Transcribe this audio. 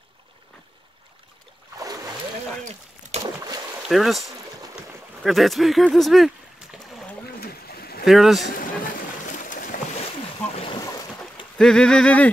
There it is. Grab that spear, grab that spear. There it is. There, there, there, there, there.